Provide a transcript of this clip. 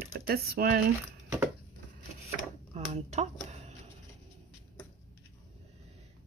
Put this one on top.